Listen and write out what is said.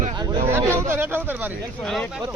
હેઠા ઉતર, હેઠા ઉતર બારી.